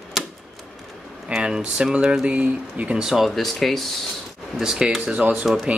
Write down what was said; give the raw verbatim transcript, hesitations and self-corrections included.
And similarly, you can solve this case. This case is also a pain.